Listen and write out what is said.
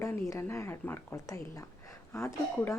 ನೀರನ್ನು ಆ್ಯಡ್ ಮಾಡ್ಕೊಳ್ತಾ ಇಲ್ಲ. ಆದರೂ ಕೂಡ.